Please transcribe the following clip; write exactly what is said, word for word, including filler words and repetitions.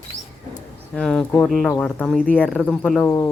కూరల్లో వాడతాము. ఇది ఎర్ర దుంపలు.